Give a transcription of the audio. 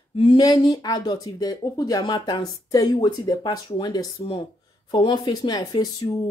Many adults, if they open their mouth and tell you wetin they pass through when they small, for one face me I face you.